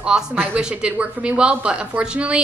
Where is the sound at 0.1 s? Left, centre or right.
Centre.